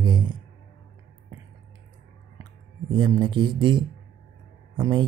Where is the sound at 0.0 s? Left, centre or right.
Centre.